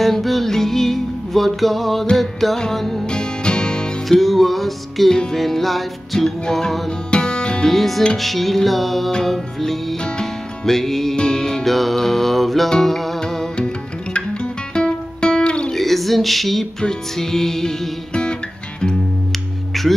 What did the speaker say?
Believe what God had done through us giving life to one. Isn't she lovely, made of love? Isn't she pretty?